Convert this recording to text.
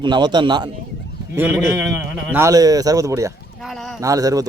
நான் மொத்தம் நீ ஒன்று குடி. நாலு சர்பத்து போடியா? நாலு சர்பத்து.